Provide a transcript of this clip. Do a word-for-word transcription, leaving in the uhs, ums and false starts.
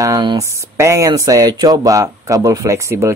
Yang pengen saya coba kabel fleksibel.